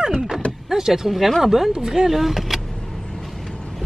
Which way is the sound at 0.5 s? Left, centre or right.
Centre.